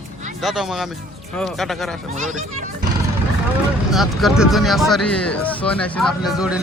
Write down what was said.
जातो मग आम्ही. हो. टाटा करा असं मग जाऊ दे. आज करते दोन्ही सारी सोन्याची आणि आपल्या जोडी.